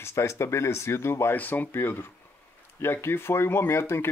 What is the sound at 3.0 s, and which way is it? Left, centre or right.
Speech, left.